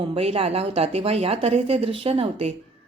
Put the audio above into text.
मुंबईला आला होता तेव्हा या तऱ्हेचे दृश्य नव्हते.